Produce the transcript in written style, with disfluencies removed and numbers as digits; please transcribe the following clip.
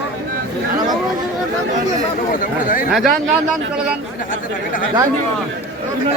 হ্যাঁ, যান যান যান, চলে যান যান।